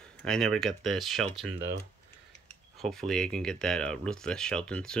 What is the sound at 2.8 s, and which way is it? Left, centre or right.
Speech, centre.